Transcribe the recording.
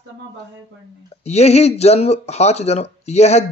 यही जन्म हाच जन्म यह।